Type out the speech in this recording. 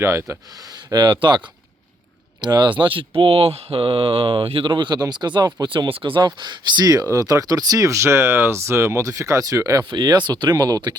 Так. Значить, по гідровиходам сказав, по цьому сказав. Всі тракторці вже з модифікацією F і S отримали отакі.